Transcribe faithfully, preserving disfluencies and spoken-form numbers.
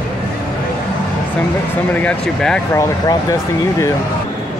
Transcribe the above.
Somebody, somebody got you back for all the crop dusting you do.